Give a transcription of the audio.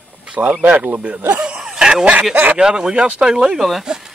Slide it back a little bit now. We got to stay legal now.